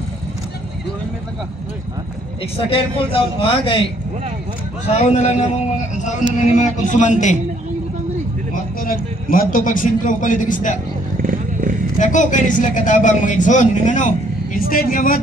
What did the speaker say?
Extra careful daw ha kay sao na lang namong mga sao na lang ni mga konsumante. Moadto pag sentro palit og isda. Dako kay ni sila katabang mga igsoon, ning ano. Instead nga.